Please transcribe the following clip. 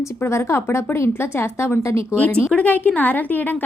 ఇప్పటి వరకు అప్పుడప్పుడు ఇంట్లో చేస్తా ఉంటాను ఈ కూరని. చిక్కుడుకాయకి నారలు తీయడం.